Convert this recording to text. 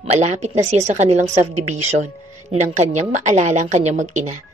Malapit na siya sa kanilang subdivision nang kanyang maalala ang kanyang mag-ina.